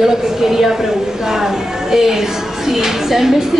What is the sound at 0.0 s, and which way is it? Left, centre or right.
A woman's voice, centre.